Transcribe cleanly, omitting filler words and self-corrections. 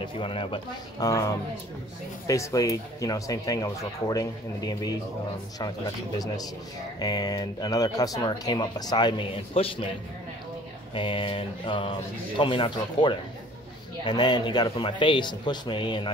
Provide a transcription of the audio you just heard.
If you want to know, but basically, you know, same thing. I was recording in the DMV, trying to conduct some business, and another customer came up beside me and pushed me and told me not to record him. And then he got up in my face and pushed me, and I